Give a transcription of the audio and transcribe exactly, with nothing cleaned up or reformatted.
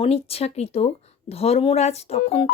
অনিচ্ছাকৃত ধর্মরাজ তখন।